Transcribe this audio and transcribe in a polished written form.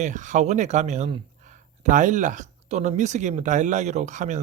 학원에 가면 라일락 또는 미스김 라일락이라고 하면.